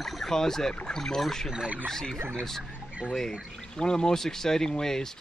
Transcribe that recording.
Cause that commotion that you see from this blade. One of the most exciting ways.